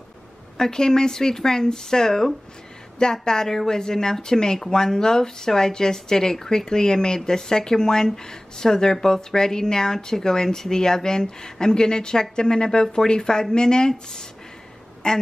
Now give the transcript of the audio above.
Okay, my sweet friends, so that batter was enough to make one loaf, so I just did it quickly and made the second one. So they're both ready now to go into the oven. I'm going to check them in about 45 minutes. And